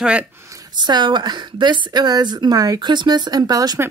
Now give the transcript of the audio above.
To it. So this is my Christmas embellishment.